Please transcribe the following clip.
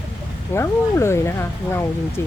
เงาเลยนะคะ เงาจริงๆ